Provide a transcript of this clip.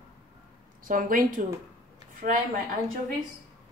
So I'm going to fry my anchovies.